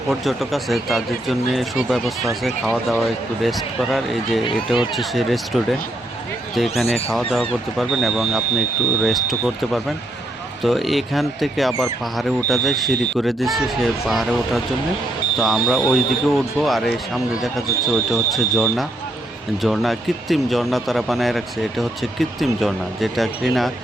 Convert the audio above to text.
পর্যটক আছে তাদের জন্য সুব্যবস্থা আছে খাওয়া দাওয়া, একটু রেস্ট করার। এই যে এটা হচ্ছে সেই রেস্টুরেন্ট, তো এখানে খাওয়া দাওয়া করতে পারবেন এবং আপনি একটু রেস্টও করতে পারবেন। তো এখান থেকে আবার পাহাড়ে ওঠা যায়, সিঁড়ি করে দিচ্ছে সে পাহাড়ে ওঠার জন্য। তো আমরা ওই দিকে উঠবো। আর এই সামনে দেখা যাচ্ছে ওইটা হচ্ছে ঝর্ণা, ঝর্ণা কৃত্রিম ঝর্ণা তারা বানায় রাখছে। এটা হচ্ছে কৃত্রিম ঝর্ণা, যেটা কিনা।